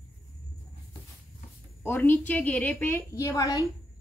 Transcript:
और नीचे घेरे पे ये वाला ही।